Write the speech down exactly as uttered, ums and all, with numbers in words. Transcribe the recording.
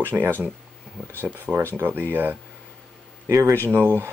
Fortunately, it hasn't, like I said before, hasn't got the uh, the original.